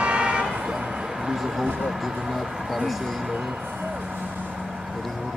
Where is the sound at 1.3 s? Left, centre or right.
Centre.